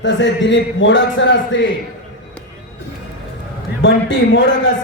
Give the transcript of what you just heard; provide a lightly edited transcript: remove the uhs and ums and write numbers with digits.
तसेच दिलीप मोडक सर असतील, बंटी मोडक.